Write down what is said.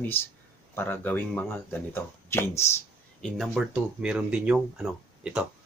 Para gawing mga ganito, jeans. In number 2, meron din yung ano, ito.